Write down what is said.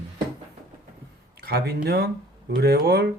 갑인년, 을해월,